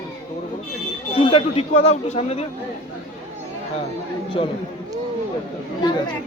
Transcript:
চুলটা একটু ঠিক করে দাও, একটু সামনে দিয়ে। হ্যাঁ, চলো, ঠিক আছে।